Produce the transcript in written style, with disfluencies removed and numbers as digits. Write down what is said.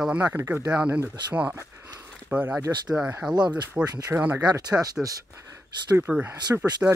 I'm not going to go down into the swamp, but I just I love this portion of the trail, and I got to test this super Stedy